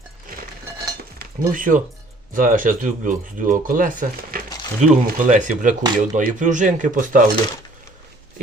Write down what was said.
Ну все, зараз я зроблю з другого колеса. В другому колесі бракує одної пружинки, поставлю.